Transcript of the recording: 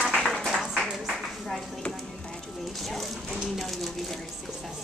Ambassadors, we congratulate you on your graduation, and we know you'll be very successful.